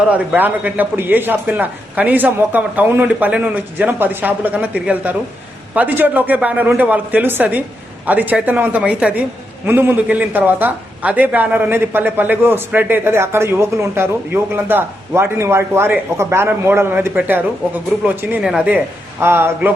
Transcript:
అది బ్యానర్ కట్టినప్పుడు ఏ షాప్కి వెళ్ళినా కనీసం ఒక టౌన్ నుండి పల్లె నుండి వచ్చి జనం 10 షాపుల కన్నా తిరిగి వెళ్తారు. 10 చోట్ల ఒకే బ్యానర్ ఉంటే వాళ్ళకి తెలుస్తుంది, అది చైతన్యవంతం అవుతుంది. ముందు ముందుకు వెళ్ళిన తర్వాత అదే బ్యానర్ అనేది పల్లె పల్లెకు స్ప్రెడ్ అవుతుంది. అక్కడ యువకులు ఉంటారు. యువకులంతా వాటిని వారికి వారే ఒక బ్యానర్ మోడల్ అనేది పెట్టారు. ఒక గ్రూప్లో వచ్చింది. నేను అదే గ్లోబల్.